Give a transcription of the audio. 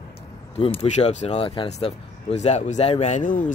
Doing push-ups and all that kind of stuff. Was that random?